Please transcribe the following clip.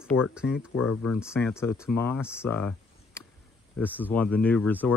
14th, we're over in Santo Tomas. This is one of the new resorts.